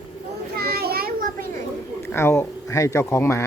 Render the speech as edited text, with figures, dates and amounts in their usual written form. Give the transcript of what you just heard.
ลุงชายย้ายวัวไปไหน เอาให้เจ้าของหมา